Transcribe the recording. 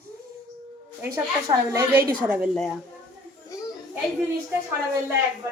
এই সবটা সারা বেলা, এই এইটি সারা বেলা, এই জিনিসটা সারা বেলা একবার।